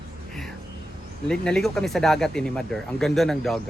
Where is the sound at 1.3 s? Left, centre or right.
Centre.